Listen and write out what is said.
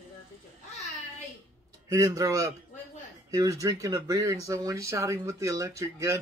He didn't throw up. He was drinking a beer and someone shot him with the electric gun.